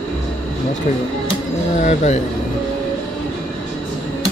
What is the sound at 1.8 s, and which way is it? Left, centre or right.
Speech, left.